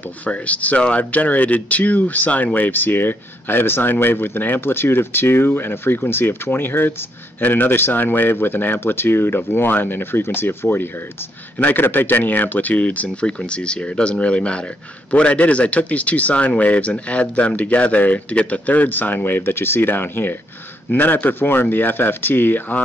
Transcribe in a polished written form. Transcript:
First. So I've generated two sine waves here. I have a sine wave with an amplitude of 2 and a frequency of 20 hertz, and another sine wave with an amplitude of 1 and a frequency of 40 hertz. And I could have picked any amplitudes and frequencies here. It doesn't really matter. But what I did is I took these two sine waves and added them together to get the third sine wave that you see down here. And then I performed the FFT on